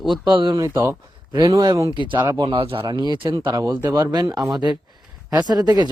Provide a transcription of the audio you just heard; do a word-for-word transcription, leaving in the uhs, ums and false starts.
উৎপাদনিত রেণু এবং কি চারাপোনা যারা নিয়েছেন তারা বলতে পারবেন আমাদের হ্যাচারি থেকে।